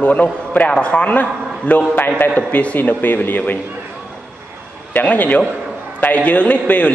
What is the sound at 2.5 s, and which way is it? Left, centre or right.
Speech, left.